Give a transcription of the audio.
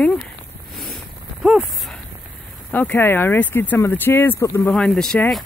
Poof! Okay, I rescued some of the chairs, put them behind the shack.